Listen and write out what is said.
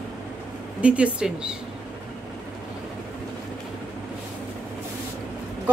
দ্বিতীয় শ্রেণীর।